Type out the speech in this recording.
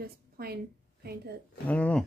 Just plain paint it. I don't know.